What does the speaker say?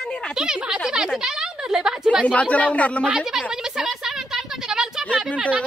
तुम्ही भाजी भाजी काय लावून धरलंय? भाजी भाजी. भाजी लावून धरलं म्हणजे? भाजी भाजी म्हणजे मी सगळं सामान काम करते का? मला चोपडा एक मिनिट. बिपडा.